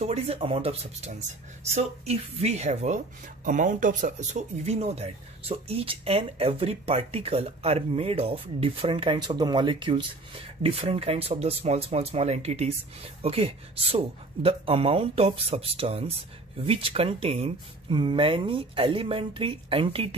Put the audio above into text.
So what is the amount of substance? So if we have a amount of, so we know that, so each and every particle are made of different kinds of the molecules, different kinds of the small, small, small entities. Okay, so the amount of substance which contain many elementary entities.